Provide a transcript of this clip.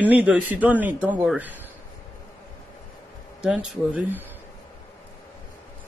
Need or if you don't need, don't worry. Don't worry.